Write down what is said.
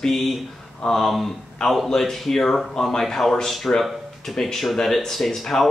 Outlet here on my power strip to make sure that it stays powered.